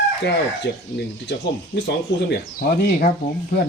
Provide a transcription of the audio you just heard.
971 ติดจะคมมีสองคู่เท่าเนี่ย พอนี่ครับผมเพื่อน